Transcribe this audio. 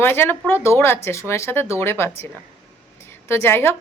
সময় যেন পুরো দৌড়াচ্ছে, সময়ের সাথে দৌড়ে পাচ্ছি না। তো যাই হোক।